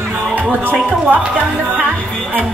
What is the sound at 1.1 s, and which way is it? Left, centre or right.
Music, right.